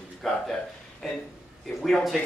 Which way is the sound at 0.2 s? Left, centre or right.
Centre.